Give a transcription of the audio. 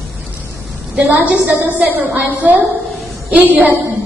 The largest data set from Eiffel, if you have